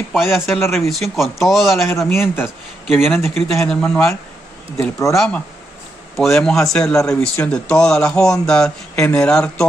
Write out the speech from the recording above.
Puede hacer la revisión con todas las herramientas que vienen descritas en el manual del programa. Podemos hacer la revisión de todas las ondas, generar